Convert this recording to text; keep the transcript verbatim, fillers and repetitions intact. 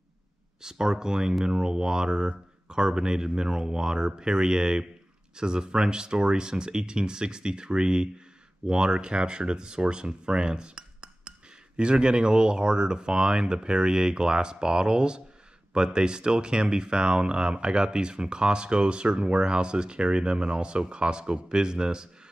Sparkling mineral water, carbonated mineral water, Perrier. It says a French story since eighteen sixty-three, water captured at the source in France. These are getting a little harder to find, the Perrier glass bottles, but they still can be found. Um, I got these from Costco. Certain warehouses carry them, and also Costco Business.